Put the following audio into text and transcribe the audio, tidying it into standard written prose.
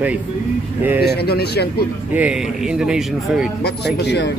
Beef. Yeah. It's Indonesian food. Yeah, Indonesian food. What Thank you.